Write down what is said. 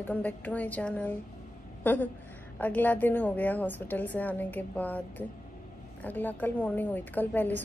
Welcome back to my channel. अगला दिन हो गया हॉस्पिटल से आने के बाद। अगला कल मॉर्निंग हुई, कल पहले।